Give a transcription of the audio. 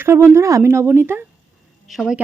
নমস্কার বন্ধুরা, আমি নবনীতা। সবাই।